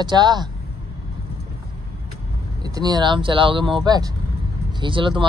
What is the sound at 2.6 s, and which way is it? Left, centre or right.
Speech, centre.